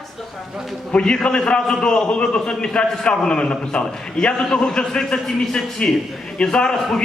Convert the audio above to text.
Поїхали зразу до голови обласної адміністрації, скаргу на мене написали. І я до того вже звик за ці місяці. І зараз.